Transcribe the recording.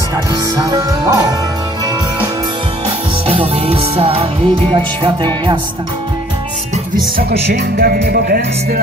Napisano. Z tego miejsca nie widać świateł miasta. Zbyt wysoko sięga w niebo gęsty.